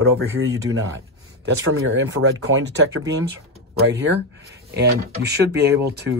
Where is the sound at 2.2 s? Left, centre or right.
Right.